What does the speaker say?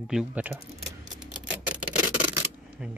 Glue better. And